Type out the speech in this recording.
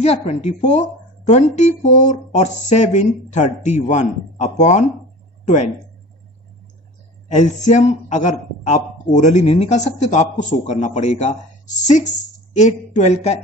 या 24, 24 और 7 31 upon 12। LCM अगर आप ओरली नहीं निकाल सकते तो आपको शो करना पड़ेगा। 6 8 12 का।